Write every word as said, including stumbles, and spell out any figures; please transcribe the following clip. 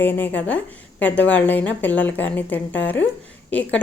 కదా, పెద్దవాళ్ళైనా పిల్లలు కానీ తింటారు. ఇక్కడ.